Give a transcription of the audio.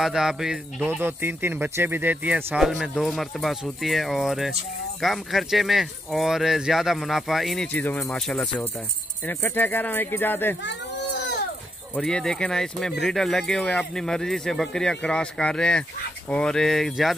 आप 2-2 3-3 बच्चे भी देती हैं, साल में 2 मरतबा सूती है और कम खर्चे में और ज़्यादा मुनाफा इन्हीं चीज़ों में माशाल्लाह से होता है। इन्हें इकट्ठा कर रहा हूँ एक ही जात है। और ये देखें ना, इसमें ब्रीडर लगे हुए अपनी मर्ज़ी से बकरियां क्रॉस कर रहे हैं और ज़्यादा।